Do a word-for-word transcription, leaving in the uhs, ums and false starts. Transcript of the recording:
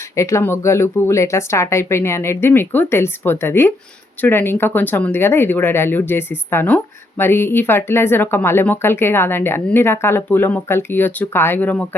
ఎట్లా మొగ్గలు పువ్వులు ఎట్లా స్టార్ట్ అయిపోయినాయి అనేది మీకు తెలిసిపోతుంది. చూడండి, ఇంకా కొంచెం ఉంది కదా, ఇది కూడా డైల్యూట్ చేసి ఇస్తాను. మరి ఈ ఫర్టిలైజర్ ఒక మల్లె మొక్కలకే కాదండి, అన్ని రకాల పూల మొక్కలకి ఇవ్వచ్చు, కాయగూర మొక్కలు.